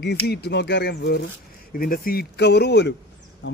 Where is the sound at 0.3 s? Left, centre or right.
Left.